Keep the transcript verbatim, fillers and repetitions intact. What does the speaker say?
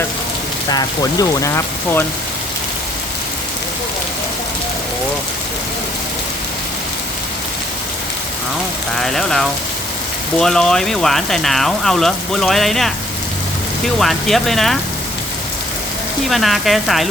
ตากฝนอยู่นะครับทุกคน โอ้ เอาตายแล้วเรา บัวลอยไม่หวานแต่หนาว เอาเหรอ บัวลอยอะไรเนี่ย ชื่อหวานเจี๊ยบเลยนะ พี่มานาแกสาย